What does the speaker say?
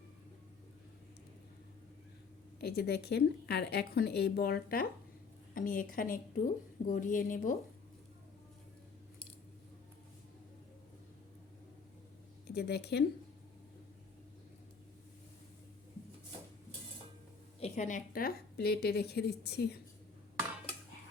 এই যে দেখেন, আর এখন এই বলটা আমি এখানে একটু গড়িয়ে নেব। এই যে দেখেন, এখানে একটা প্লেটে রেখে দিচ্ছি।